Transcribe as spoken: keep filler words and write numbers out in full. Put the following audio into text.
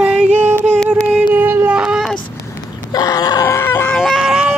Last.